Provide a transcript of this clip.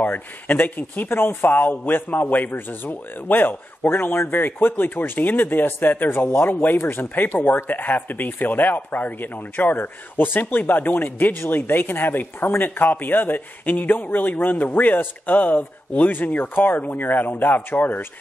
And they can keep it on file with MyWaivers as well. We're going to learn very quickly towards the end of this that there's a lot of waivers and paperwork that have to be filled out prior to getting on a charter. Well, simply by doing it digitally, they can have a permanent copy of it, and you don't really run the risk of losing your card when you're out on dive charters.